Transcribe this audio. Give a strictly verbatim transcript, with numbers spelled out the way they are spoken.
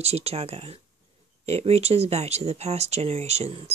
Chichaga. It reaches back to the past generations.